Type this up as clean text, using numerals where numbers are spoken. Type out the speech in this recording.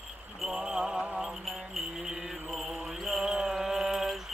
Doamne, miluiește!